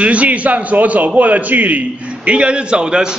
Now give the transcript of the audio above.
实际上所走过的距离，一个是走的是。